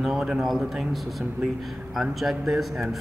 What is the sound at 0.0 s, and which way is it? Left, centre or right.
Speech, centre.